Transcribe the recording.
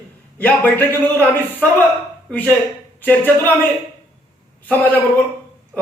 या बैठकीमधून आम्ही सर्व विषय चर्चेतून आम्ही समाजाबरोबर.